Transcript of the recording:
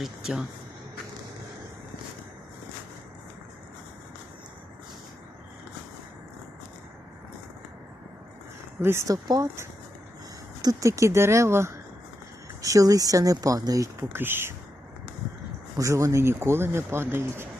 Життя. Листопад. Тут такі дерева, що листя не падають поки що. Може, вони ніколи не падають.